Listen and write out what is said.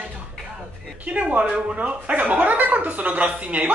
Toccate. Chi ne vuole uno? Raga, ma guardate quanto sono grossi i miei.